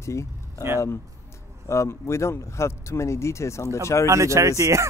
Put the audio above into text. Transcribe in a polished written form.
Yeah. We don't have too many details on the charity. On the charity.